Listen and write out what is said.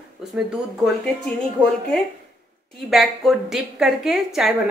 उसमें दूध घोल के, चीनी घोल के, टी बैग को डिप करके चाय बना।